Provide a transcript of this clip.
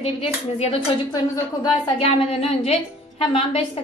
Edebilirsiniz ya da çocuklarınız okuldaysa gelmeden önce hemen 5